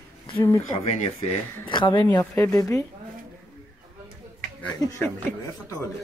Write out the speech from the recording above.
תכוון יפה. תכוון יפה, baby. די, משם, איפה אתה הולך?